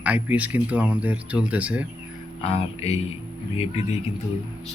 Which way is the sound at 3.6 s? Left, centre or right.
Left.